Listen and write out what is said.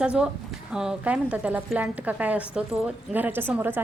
जो काय म्हणतात त्याला, प्लांट का काय असतो, तो घराच्या समोरच.